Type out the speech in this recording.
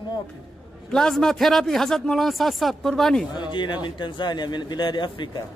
Plasma therapy Hazrat Maulana Saad Sahab, qurbani. جينا من تنزانيا، من بلاد أفريقيا.